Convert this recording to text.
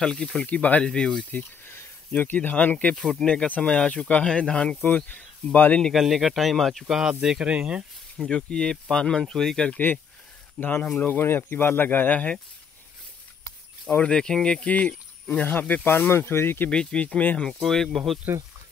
हल्की फुल्की बारिश भी हुई थी, जो कि धान के फूटने का समय आ चुका है, धान को बाली निकलने का टाइम आ चुका है। आप देख रहे हैं जो कि ये पान मंसूरी करके धान हम लोगों ने अब की बार लगाया है। और देखेंगे कि यहाँ पे पान मंसूरी के बीच बीच में हमको एक बहुत।